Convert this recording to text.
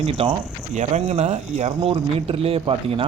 இறங்கிட்டோம். இறங்குன 200 மீட்டர்லேயே பார்த்தீங்கன்னா.